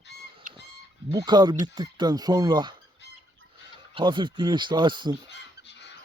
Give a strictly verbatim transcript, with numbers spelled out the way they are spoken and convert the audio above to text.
Bu kar bittikten sonra hafif güneş de açsın.